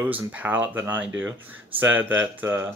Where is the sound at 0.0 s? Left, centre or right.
Right.